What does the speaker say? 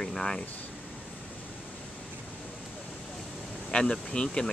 Nice. And the pink and the